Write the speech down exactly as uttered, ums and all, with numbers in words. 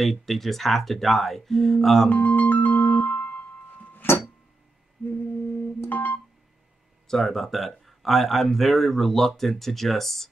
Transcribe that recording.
They, they just have to die. Um, sorry about that. I, I'm very reluctant to just